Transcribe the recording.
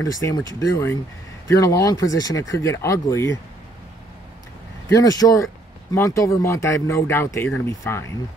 Understand what you're doing. If you're in a long position, it could get ugly. If you're in a short month over month, I have no doubt that you're going to be fine.